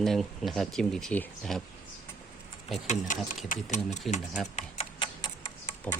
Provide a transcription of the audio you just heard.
หนึ่งนะครับ จิ้มอีกทีนะครับ ไม่ขึ้นนะครับ capacitor ไม่ขึ้นนะครับ ผม